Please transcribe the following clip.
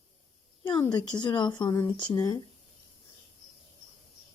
Yandaki zürafanın içine.